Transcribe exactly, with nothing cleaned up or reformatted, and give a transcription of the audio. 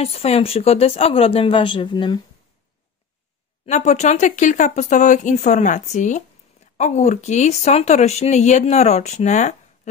Swoją przygodę z ogrodem warzywnym. Na początek kilka podstawowych informacji. Ogórki są to rośliny jednoroczne.